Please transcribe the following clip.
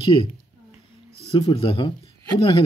2 0 daha. Buradan.